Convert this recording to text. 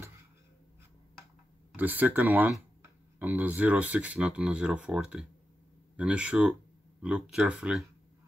The second one on the 060, not on the 040. And if you look carefully,